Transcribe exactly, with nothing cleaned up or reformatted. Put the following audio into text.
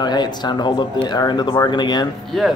Hey, it's time to hold up the, our end of the bargain again. Yeah.